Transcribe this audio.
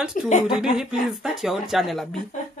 Want to really, please start your own channel, Abi.